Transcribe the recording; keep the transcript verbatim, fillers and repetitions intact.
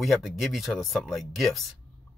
We have to give each other something like gifts.